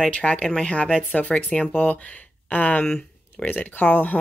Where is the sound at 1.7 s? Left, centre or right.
Left.